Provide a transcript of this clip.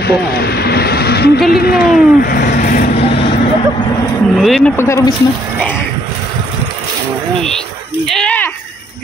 Po. Ang galing na. Hindi na pag-harvest na. Oh, ayan.